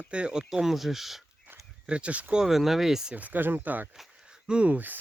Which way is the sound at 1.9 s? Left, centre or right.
Right.